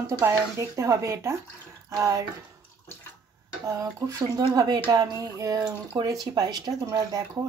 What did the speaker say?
তো দেখতে হবে এটা। আর খুব সুন্দরভাবে এটা আমি করেছি পায়েসটা, তোমরা দেখো।